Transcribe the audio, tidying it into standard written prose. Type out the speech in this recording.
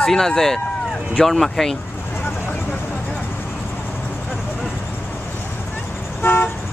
Oficinas de John McCain.